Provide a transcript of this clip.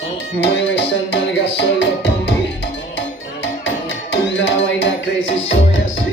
Mueve esa nalga solo pa' mí. Una vaina crazy, soy así.